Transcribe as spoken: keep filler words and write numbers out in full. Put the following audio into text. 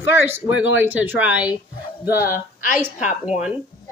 First, we're going to try the ice pop one.